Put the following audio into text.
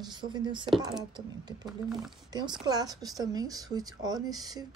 Mas estou vendendo separado também, não tem problema não. Tem os clássicos também, Sweet Honesty.